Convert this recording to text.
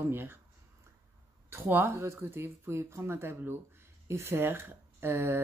Dormir. 3, de votre côté, vous pouvez prendre un tableau et faire.